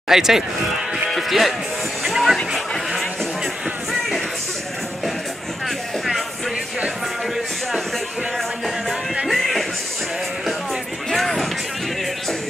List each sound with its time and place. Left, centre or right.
0.1 s speech: centre
1.1 s music: centre
9.3 s music: centre
11.1 s run: centre